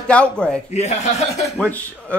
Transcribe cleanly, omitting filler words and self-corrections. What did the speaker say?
Out, Greg. Yeah. Which,